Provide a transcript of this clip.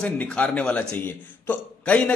निखारने वाला चाहिए। तो कहीं ना।